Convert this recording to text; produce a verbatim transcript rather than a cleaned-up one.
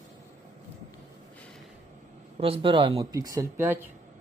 Розбираємо Pixel п'ять.